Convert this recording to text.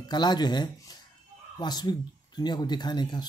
कला जो है वास्तविक दुनिया को दिखाने का।